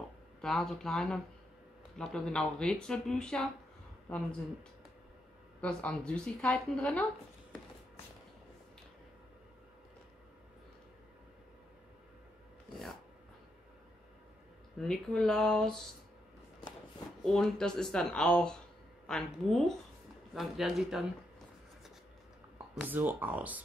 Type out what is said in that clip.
Da so kleine, ich glaube, da sind auch Rätselbücher. Dann sind das an Süßigkeiten drin. Ja. Nikolaus. Und das ist dann auch ein Buch. Der sieht dann so aus.